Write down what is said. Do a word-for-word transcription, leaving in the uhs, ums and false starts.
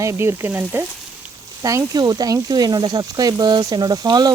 எப்படி இருக்குன்னுட்டு. Thank you, thank you என்னோடய subscribers, என்னோடய ஃபாலோ.